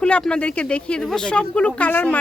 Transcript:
খুলে আপনাদেরকে দেখিয়ে দেবো সবগুলো কালার।